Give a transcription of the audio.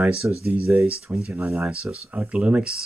ISOs these days, 29 ISOs, ArcoLinux.